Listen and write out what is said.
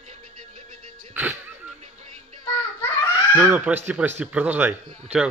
Ну, прости, прости, продолжай. У тебя.